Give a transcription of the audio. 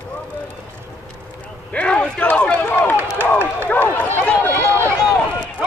Down, let's go, let's go, let's go, go, go! Come on, come on, come on!